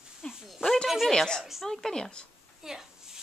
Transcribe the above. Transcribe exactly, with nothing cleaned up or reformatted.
Yeah. We like doing videos. I like videos. Yeah.